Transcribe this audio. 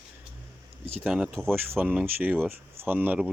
İki tane Tofaş fanının şeyi var. Fanları bu.